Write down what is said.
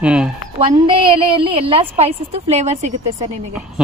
ಒಂದೇ ಎಲೆಯಲ್ಲಿ ಎಲ್ಲಾ ಸ್ಪೈಸಸ್ ಫ್ಲೇವರ್ ಸಿಗುತ್ತೆ ಸರ್ ನಿಮಗೆ.